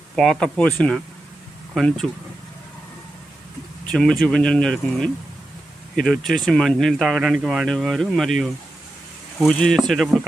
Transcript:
పోత పోసిన కంచు చెంబు చూపించడం జరుగుతుంది. ఇది వచ్చేసి మంచినీళ్ళు తాగడానికి వాడేవారు మరియు పూజ చేసేటప్పుడు.